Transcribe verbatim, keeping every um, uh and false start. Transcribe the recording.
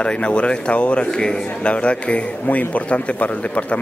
Para inaugurar esta obra que la verdad que es muy importante para el departamento.